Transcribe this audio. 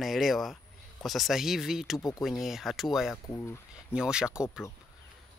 Naelewa kwa sasa hivi tupo kwenye hatua ya kunyoosha koplo.